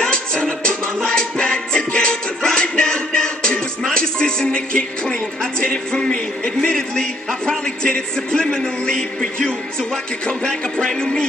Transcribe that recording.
Trying to put my life back together right now. It was my decision to get clean. I did it for me. Admittedly, I probably did it subliminally for you, so I could come back a brand new me.